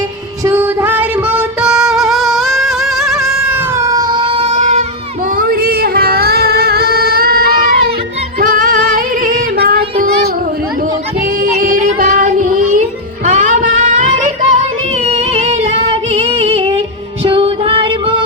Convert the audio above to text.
সুধার মতো। মরি হায় হায় রে মা তোর মুখের বাণী আমার কানে লাগে সুধার।